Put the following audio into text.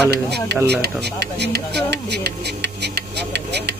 கல்ல.